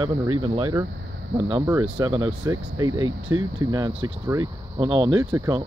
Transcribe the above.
Or even later. My number is 706-882-2963. On all new